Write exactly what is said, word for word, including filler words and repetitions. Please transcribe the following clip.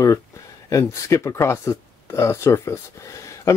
And skip across the uh, surface. I